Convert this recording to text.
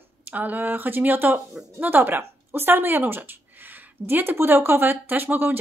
Ale chodzi mi o to, no dobra, ustalmy jedną rzecz. Diety pudełkowe też mogą